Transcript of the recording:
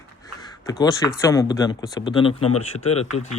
Також є в цьому будинку, це будинок номер 4, тут є.